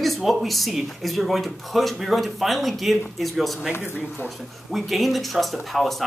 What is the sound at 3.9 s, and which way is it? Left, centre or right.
Speech, left.